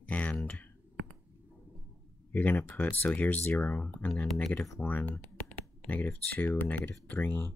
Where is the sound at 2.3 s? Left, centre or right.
Left.